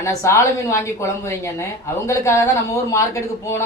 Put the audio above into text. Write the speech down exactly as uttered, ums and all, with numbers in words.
ஆனால் சால மீன் வாங்கி குழம்பு வைங்கன்னு. அவங்களுக்காக தான் நம்ம ஊர் மார்க்கெட்டுக்கு போனோம்.